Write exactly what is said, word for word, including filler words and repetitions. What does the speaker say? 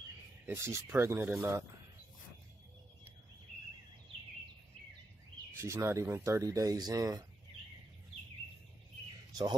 If she's pregnant or not. She's not even thirty days in. So.